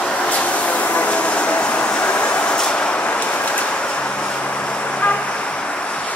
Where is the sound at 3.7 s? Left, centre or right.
Centre.